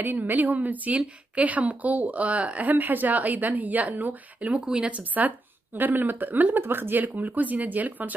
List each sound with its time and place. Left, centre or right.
0.0 s a woman's voice: right